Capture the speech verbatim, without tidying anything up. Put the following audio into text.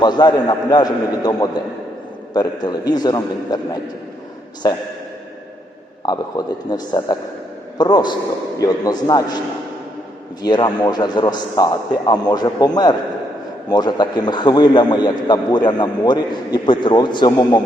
Базарі, на пляжі, невідомо де. Перед телевізором, в інтернеті. Все. А виходить, не все так просто і однозначно. Віра може зростати, а може померти. Може такими хвилями, як та буря на морі, і Петро в цьому моменті.